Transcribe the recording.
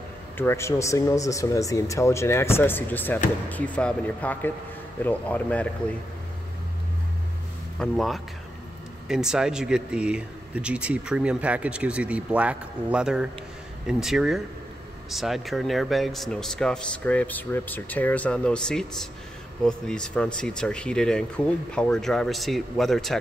Directional signals. This one has the intelligent access. You just have to have a key fob in your pocket. It'll automatically unlock. Inside you get the GT Premium package, gives you the black leather interior, side curtain airbags, no scuffs, scrapes, rips, or tears on those seats. Both of these front seats are heated and cooled, power driver's seat, WeatherTech.